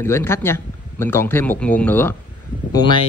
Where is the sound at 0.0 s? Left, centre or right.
Centre.